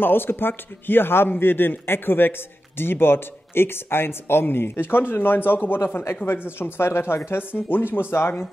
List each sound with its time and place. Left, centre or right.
0.0 s a man's voice: left